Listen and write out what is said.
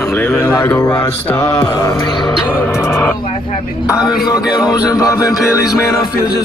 I'm living like a rock star. I've been fucking hoes and popping pillies, man, I feel just.